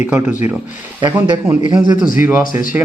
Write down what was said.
Equal to 0। এখন দেখুন, এখানে যেহেতু 0 আছে, সেখানে।